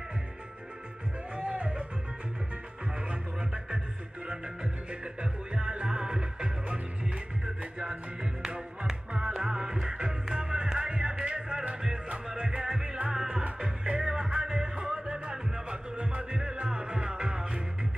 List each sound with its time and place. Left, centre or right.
1.3 s music: right
3.1 s music: right
5.0 s music: right
9.3 s music: centre